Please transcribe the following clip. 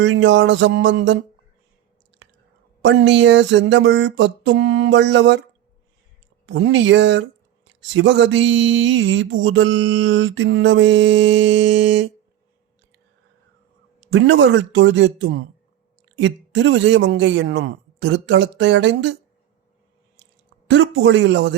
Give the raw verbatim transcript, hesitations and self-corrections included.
ஞான சம்பந்தன் பண்ணிய செந்தமிழ் பத்தும் வல்லவர் புண்ணியர் சிவகதி புகுதல் திண்ணமே. விண்ணவர்கள் தொழுதேத்தும் இத்திருவிஜயமங்கை என்னும் திருத்தலத்தை அடைந்து திருப்புகலியில் அவதரித்த.